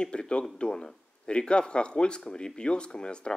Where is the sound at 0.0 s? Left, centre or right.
Left.